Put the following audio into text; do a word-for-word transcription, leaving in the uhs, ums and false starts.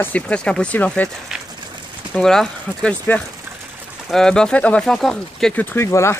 C'est presque impossible en fait. Donc voilà, en tout cas j'espère. Euh, bah en fait on va faire encore quelques trucs, voilà.